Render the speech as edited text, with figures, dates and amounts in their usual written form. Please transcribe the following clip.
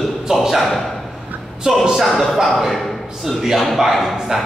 纵向的，纵向的范围是203。